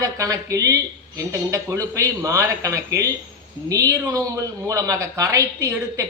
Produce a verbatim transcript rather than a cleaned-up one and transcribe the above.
கணக்கில் இந்த இந்த கொழுப்பை மாத கணக்கில் நீருணவு மூலமாக கரைத்து எடுத்த.